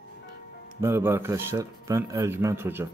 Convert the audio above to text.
Merhaba arkadaşlar, ben Ercüment Hoca.